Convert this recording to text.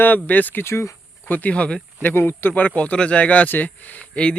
বেশ কিছু ক্ষতি হবে। দেখুন উত্তর পাড়ে কতটা জায়গা আছে এই।